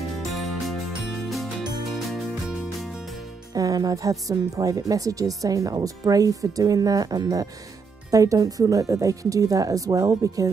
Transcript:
And I've had some private messages saying that I was brave for doing that and that they don't feel like that they can do that as well, because